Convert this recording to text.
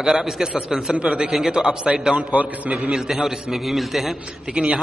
अगर आप इसके सस्पेंशन पर देखेंगे तो upside down fork इसमें भी मिलते हैं और इसमें भी मिलते हैं, लेकिन यहाँ।